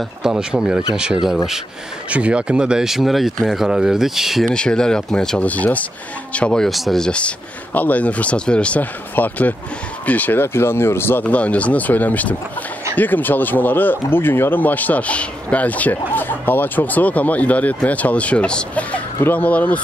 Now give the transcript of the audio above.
Danışmam gereken şeyler var. Çünkü yakında değişimlere gitmeye karar verdik. Yeni şeyler yapmaya çalışacağız. Çaba göstereceğiz. Allah izin fırsat verirse farklı bir şeyler planlıyoruz. Zaten daha öncesinde söylemiştim. Yıkım çalışmaları bugün yarın başlar. Belki. Hava çok soğuk ama idare etmeye çalışıyoruz. Brahmalarımız